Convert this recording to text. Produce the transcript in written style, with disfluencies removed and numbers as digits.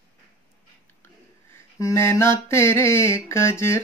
नैना तेरे कजरारे।